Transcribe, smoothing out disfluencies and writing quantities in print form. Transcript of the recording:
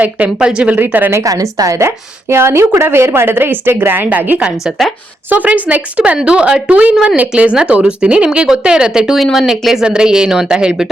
Like temple jewellery ತರನೇ ಕಾಣಿಸ್ತಾ ಇದೆ. ನೀವು ಕೂಡ ವೇರ್ ಮಾಡಿದ್ರೆ ಇಷ್ಟೇ ಗ್ರ್ಯಾಂಡ್ ಆಗಿ ಕಾಣಿಸುತ್ತೆ. So friends, next ಬಂದು 2 ಇನ್ 1 ನೆಕ್ಲೇಸ್ ನ ತೋರಿಸ್ತೀನಿ. ನಿಮಗೆ ಗೊತ್ತೇ ಇರುತ್ತೆ 2 ಇನ್ 1 ನೆಕ್ಲೇಸ್ ಅಂದ್ರೆ ಏನು ಅಂತ ಹೇಳ್ಬಿಟ್ಟು.